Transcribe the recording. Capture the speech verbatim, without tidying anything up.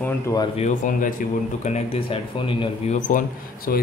To our Vivo phone guys, you want to connect this headphone in your Vivo phone. So.